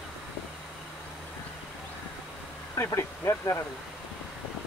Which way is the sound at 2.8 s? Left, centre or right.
Left.